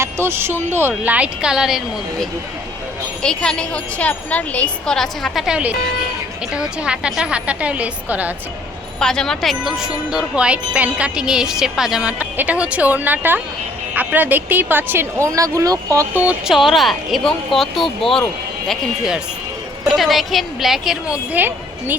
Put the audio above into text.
এত সুন্দর লাইট কালারের মধ্যে। এইখানে হচ্ছে আপনার লেস করা আছে, হাতাটাও লেস। এটা হচ্ছে হাতাটা, হাতাটাও লেস করা আছে। পাজামাটা একদম সুন্দর white pan cutting এ এসছে পাজামাটা। এটা হচ্ছে ওড়নাটা, আপনারা দেখতেই পাচ্ছেন ওড়নাগুলো কত চড়া এবং কত বড়। দেখেন ভিউয়ার্স, এটা দেখেন ব্ল্যাকের মধ্যে।